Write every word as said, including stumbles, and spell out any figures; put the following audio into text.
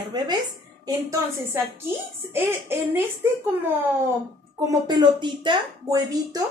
Bebés. Entonces aquí, eh, en este como, como pelotita, huevito,